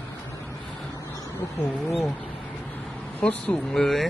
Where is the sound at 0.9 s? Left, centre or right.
Left.